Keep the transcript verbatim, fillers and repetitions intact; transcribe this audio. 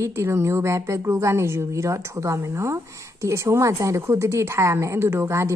ဒီလိုမျိုးပဲ back glue ကနေယူပြီးတော့ထိုးသွားမယ်နော်။ဒီအရှုံးမှာကျရင်တခုသတိထားရမယ်။အဲ့သူတို့ကဒီ